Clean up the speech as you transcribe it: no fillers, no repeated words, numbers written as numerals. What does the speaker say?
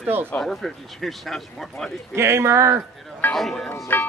452 sounds more like Gamer!